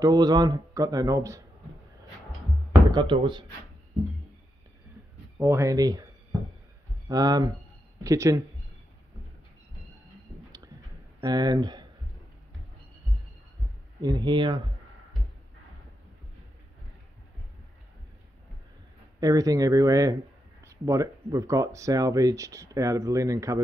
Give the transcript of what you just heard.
Doors on, got no knobs, but got doors. All handy. Kitchen, and in here, everything everywhere. What we've got salvaged out of linen cupboards.